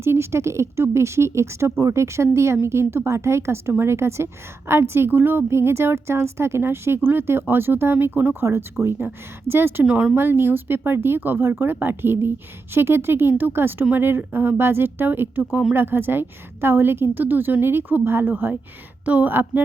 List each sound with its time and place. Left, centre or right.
0.0 s a woman's voice: right
9.8 s speech: centre
10.2 s a woman's voice: right